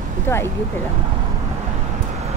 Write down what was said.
એ તો આવી ગયું પેલા.